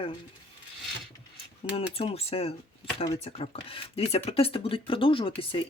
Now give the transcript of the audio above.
Ну, на цьому все ставиться крапка. Дивіться, протести будуть продовжуватися.